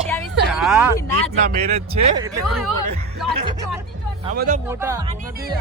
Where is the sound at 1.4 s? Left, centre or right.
Right.